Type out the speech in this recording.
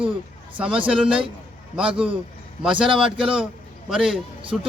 సమస్యలు ఉన్నాయి. మాకు మశాన వాటికలో మరి చుట్టూ.